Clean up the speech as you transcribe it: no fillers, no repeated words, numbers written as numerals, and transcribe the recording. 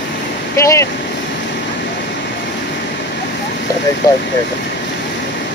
Go ahead. 785.